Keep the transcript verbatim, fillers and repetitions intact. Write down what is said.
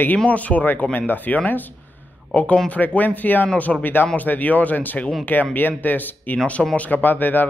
¿Seguimos sus recomendaciones? ¿O con frecuencia nos olvidamos de Dios en según qué ambientes y no somos capaces de dar